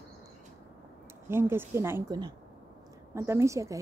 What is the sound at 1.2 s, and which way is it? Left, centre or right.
Speech, centre.